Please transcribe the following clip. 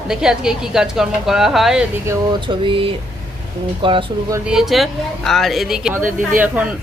দেখি আজকে কি কাজকর্ম করা হয়। এদিকে ও ছবি করা শুরু করে দিয়েছে, আর এদিকে আমাদের দিদি এখন।